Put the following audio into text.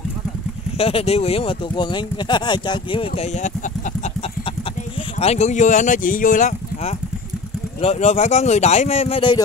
Đi biển mà tuột quần anh cho kiểu kỳ vậy. Anh cũng vui, anh nói chuyện vui lắm. Đó. Rồi phải có người đẩy mới đi được.